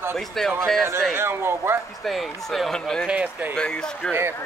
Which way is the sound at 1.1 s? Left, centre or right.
Right.